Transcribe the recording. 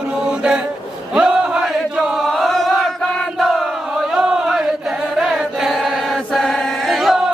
Yo hai jo kando yo hai tere tere se.